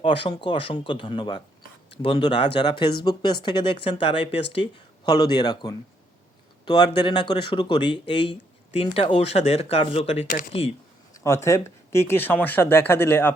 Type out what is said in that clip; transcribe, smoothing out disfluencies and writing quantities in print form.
অসংখ্য অসংখ্য ধন্যবাদ। বন্ধুরা, যারা ফেসবুক পেজ থেকে দেখছেন তারাই পেজটি ফলো দিয়ে রাখুন। তো আর দেরি না করে শুরু করি। এই তিনটা ঔষধের কার্যকারিতা কী, অতএব কী কী সমস্যা দেখা দিলে।